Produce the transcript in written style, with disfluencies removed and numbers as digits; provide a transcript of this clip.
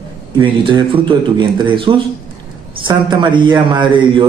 y bendito es el fruto de tu vientre Jesús. Santa María, Madre de Dios,